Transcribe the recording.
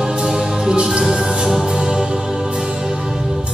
Que tu te fous.